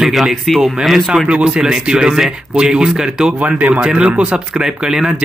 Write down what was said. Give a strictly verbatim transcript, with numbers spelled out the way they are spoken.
Galaxy. तो मैं ऐसा आप लोगों से नेक्स्ट वीडियो में वो यूज करते हो। वंदे मातरम। चैनल को सब्सक्राइब कर लेना।